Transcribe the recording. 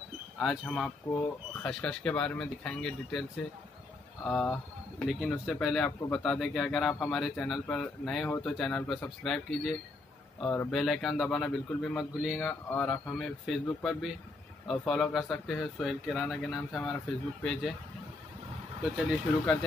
आज हम आपको खसखस के बारे में दिखाएंगे डिटेल से, लेकिन उससे पहले आपको बता दें कि अगर आप हमारे चैनल पर नए हो तो चैनल को सब्सक्राइब कीजिए और बेल आइकन दबाना बिल्कुल भी मत भूलिएगा। और आप हमें फेसबुक पर भी फॉलो कर सकते हैं, सोहेल किराना के नाम से हमारा फेसबुक पेज है। तो चलिए शुरू करते हैं।